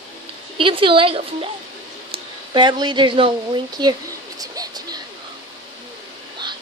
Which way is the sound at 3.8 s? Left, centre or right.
Centre.